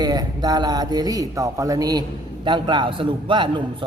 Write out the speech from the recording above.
ดาราเดลี่ต่อกรณี ดังกล่าวสรุปว่าหนุ่มส